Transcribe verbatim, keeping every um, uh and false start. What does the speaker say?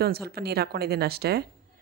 ಒಂದು ಸ್ವಲ್ಪ ನೀರು ಹಾಕ್ಕೊಂಡಿದ್ದೀನಿ ಅಷ್ಟೇ.